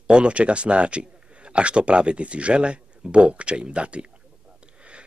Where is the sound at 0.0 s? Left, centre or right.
Right.